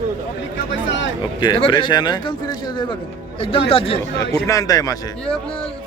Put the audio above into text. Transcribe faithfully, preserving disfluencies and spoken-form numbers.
Okay, fresh आहे ना? एकदम फ्रेश आहे, हे बघा, एकदम ताजी आहे. ओके. कुठनं आणताय मासे? हे आपलं.